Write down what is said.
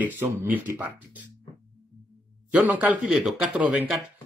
Élection multipartite. Jooni non calculé de 84.